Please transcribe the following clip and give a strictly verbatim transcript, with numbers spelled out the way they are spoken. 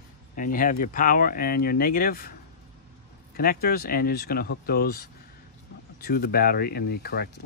And you have your power and your negative connectors, and you're just gonna hook those to the battery in the correct